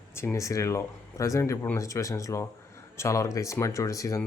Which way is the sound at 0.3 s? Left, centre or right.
Left.